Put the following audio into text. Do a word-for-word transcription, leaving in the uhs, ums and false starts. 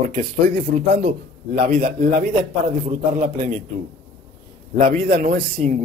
Porque estoy disfrutando la vida. La vida es para disfrutar la plenitud. La vida no es singular.